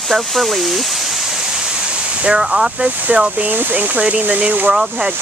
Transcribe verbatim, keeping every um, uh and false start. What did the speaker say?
Also for lease. There are office buildings, including the new world headquarters.